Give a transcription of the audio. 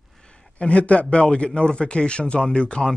And hit that bell to get notifications on new content.